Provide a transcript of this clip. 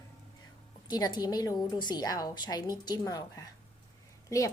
กี่นาทีไม่รู้ดูสีเอาใช้มีดจิ้มเอาค่ะ เรียบ